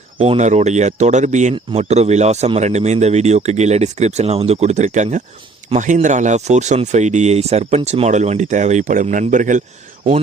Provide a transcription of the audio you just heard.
ஓனருடைய தொடர்பு எண் மற்றும் விலாசம் ரெண்டுமே இந்த வீடியோக்கு கீழே டிஸ்கிரிப்ஷனில் வந்து கொடுத்துருக்காங்க. மஹேந்திராவில் 475 DI Sarpanch model வண்டி தேவைப்படும் நண்பர்கள்.